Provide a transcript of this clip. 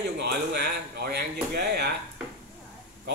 Vô ngồi luôn hả? Ngồi ăn trên ghế hả?